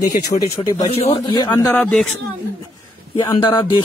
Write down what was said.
देखिए छोटे छोटे बच्चे और ये अंदर आप देख।